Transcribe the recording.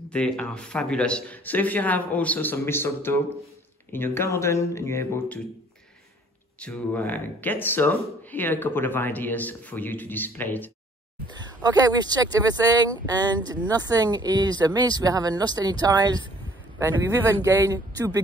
They are fabulous. So if you have also some mistletoe in your garden and you're able to get some, here are a couple of ideas for you to display it. Okay, we've checked everything and nothing is amiss. We haven't lost any tiles and we've even gained two big